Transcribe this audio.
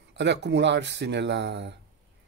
Ad accumularsi nella.